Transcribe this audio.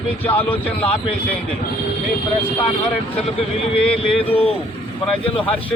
పిచ్చి ఆలోచనలు ఆపేసేయండి. మీ ప్రెస్ కాన్ఫరెన్స్లకు విలువే లేదు. ప్రజలు హర్ష.